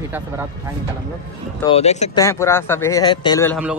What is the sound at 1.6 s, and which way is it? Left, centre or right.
Speech, centre.